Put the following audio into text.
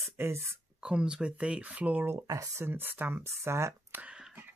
Comes with the Floral Essence stamp set.